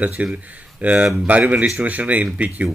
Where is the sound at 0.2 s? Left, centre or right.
Right.